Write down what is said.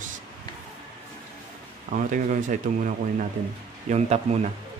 Ang natin gagawin sa ito muna kunin natin. Yung top muna.